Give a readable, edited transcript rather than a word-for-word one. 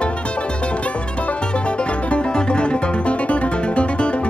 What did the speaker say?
(no speech)